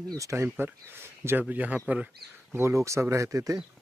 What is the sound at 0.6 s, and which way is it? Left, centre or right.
Speech, right.